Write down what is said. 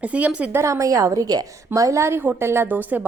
CM Siddaramaiah ಅವರಿಗೆ ಮೈಲಾರಿ ಹೋಟೆಲ್ನ ದೋಸೆ.